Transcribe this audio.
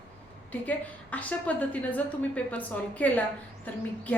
ठीक आहे. अशा पद्धतीनं जर तुम्ही पेपर सॉल्व्ह केला तर मी